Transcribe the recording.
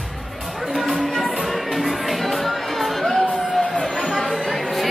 She